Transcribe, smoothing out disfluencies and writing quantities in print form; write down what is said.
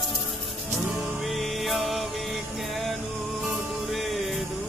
তুমি আমি কেন দূরে?